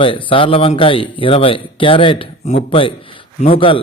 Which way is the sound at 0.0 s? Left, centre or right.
Left.